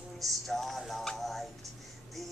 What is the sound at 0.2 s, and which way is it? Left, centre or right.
Music, centre.